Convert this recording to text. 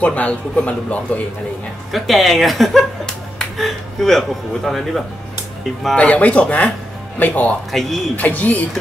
คนมาลุมล้อมตัวเองอะไรอย่างเงี้ย ก็แกไง คือแบบโอ้โหตอนนั้นนี่แบบ มาก แต่ยังไม่จบนะ ไม่พอ ขยี้ ขยี้อีก